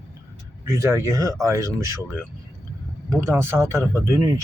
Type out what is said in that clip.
Güzergahı ayrılmış oluyor. Buradan sağ tarafa dönünce.